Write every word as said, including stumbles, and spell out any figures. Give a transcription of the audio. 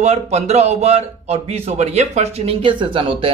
Over, पंद्रह over और बीस ओवर, ये फर्स्ट इनिंग के सेशन होते हैं।